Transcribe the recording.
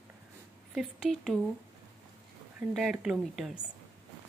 50 to 100 kilometers.